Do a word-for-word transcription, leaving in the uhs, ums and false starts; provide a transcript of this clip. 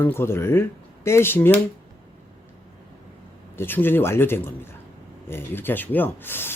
코드를 빼시면 이제 충전이 완료된 겁니다. 예, 이렇게 하시고요.